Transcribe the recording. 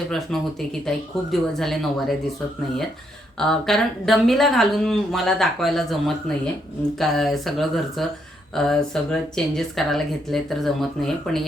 प्रश्न होते की ताई, खूप दिवस झाले नऊवाऱ्या दिसत नाही आहेत, कारण डम्मीला घालून मला दाखवायला जमत नाही आहे का, सगळं घरचं सगळं चेंजेस करायला घेतले तर जमत नाही आहे. पण.